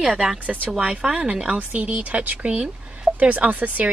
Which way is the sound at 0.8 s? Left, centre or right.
Right.